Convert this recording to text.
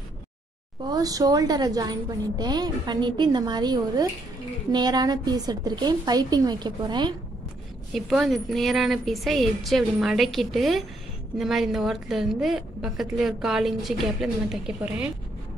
இப்போது ஷோல்டரை ஜாயின் பண்ணிட்டேன். பண்ணிவிட்டு இந்த மாதிரி ஒரு நேரான பீஸ் எடுத்திருக்கேன். பைப்பிங் வைக்க போகிறேன். இப்போது இந்த நேரான பீஸை எட்ஜ் அப்படி மடக்கிட்டு இந்த மாதிரி இந்த ஓரத்துலேருந்து பக்கத்துலேயே ஒரு 1/4 இன்ச்சு கேப்பில் இந்த மாதிரி தைக்க போகிறேன்.